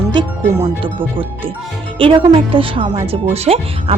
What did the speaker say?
কুমন্তব্য করতে। এরকম একটা সমাজে বসে।